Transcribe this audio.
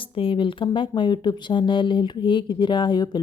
ನಮಸ್ತೆ, welcome back my YouTube channel. ಎಲ್ಲರೂ ಹೇಗಿದ್ದೀರಾ? I hope.